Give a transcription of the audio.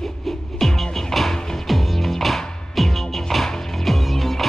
(no speech)